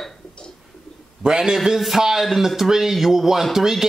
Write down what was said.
Brandon, if it's higher than the 3, you will won 3 games.